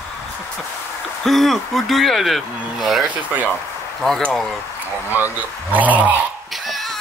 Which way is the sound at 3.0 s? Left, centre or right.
Right.